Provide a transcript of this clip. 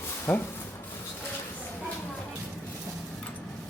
Ha?